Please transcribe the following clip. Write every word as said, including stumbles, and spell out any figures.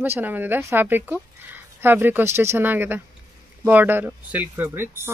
ತುಂಬ ಚೆನ್ನಾಗಿ ಬಂದಿದೆ ಫ್ಯಾಬ್ರಿಕ್ಕು. ಫ್ಯಾಬ್ರಿಕ್ ಅಷ್ಟೇ ಚೆನ್ನಾಗಿದೆ. Border silk fabric.